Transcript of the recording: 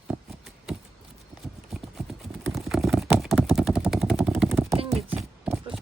Конец.